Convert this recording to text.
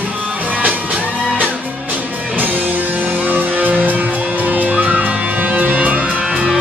(no speech)